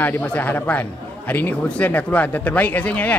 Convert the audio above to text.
Di masa hadapan. Hari ini keputusan dah keluar, dah terbaik rasanya ya.